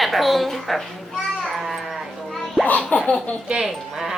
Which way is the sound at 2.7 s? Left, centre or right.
Left.